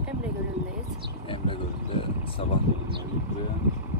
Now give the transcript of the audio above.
Emre Gölü'ndeyiz. Emre Gölü'nde sabahleyin geldik buraya.